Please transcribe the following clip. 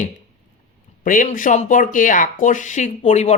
প্রেম সম্পর্কে আকস্মিক পরিবর্তন।